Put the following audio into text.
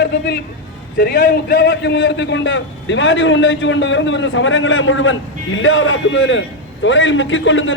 അർത്ഥത്തിൽ ശരിയായ മുദ്രാവാക്യം ഉയർത്തിക്കൊണ്ട് ഡിമാൻഡുകൾ ഉന്നയിച്ചുകൊണ്ട് ഉയർന്നു വരുന്ന സമരങ്ങളെ മുഴുവൻ ഇല്ലാതാക്കുന്നതിന്, ചോരയിൽ മുക്കിക്കൊള്ളുന്നതിന്.